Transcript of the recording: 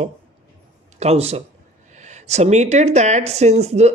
Counsel submitted that since the